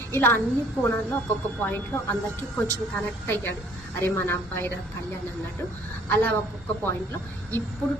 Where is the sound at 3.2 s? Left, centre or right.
Left.